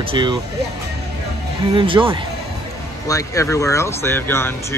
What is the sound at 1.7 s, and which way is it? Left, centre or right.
Speech, centre.